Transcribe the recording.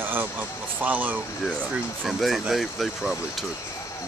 A follow through from and they probably took.